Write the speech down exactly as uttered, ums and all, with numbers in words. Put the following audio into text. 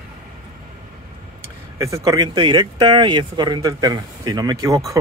Esta es corriente directa y esta es corriente alterna, si no me equivoco.